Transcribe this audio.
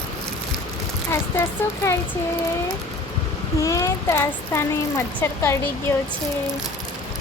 આસ્થા શું ખાય છે? હે, તો આસ્થાને મચ્છર કરડી ગયો છે.